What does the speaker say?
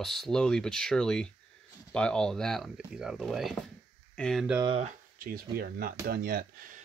Slowly but surely by all of that. Let me get these out of the way. And geez, we are not done yet.